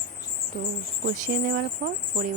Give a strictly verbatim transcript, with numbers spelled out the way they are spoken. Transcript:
তো কষিয়ে নেওয়ার পর পরিমাণ।